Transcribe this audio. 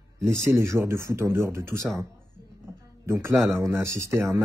Laissez les joueurs de foot en dehors de tout ça, hein. Donc là, on a assisté à un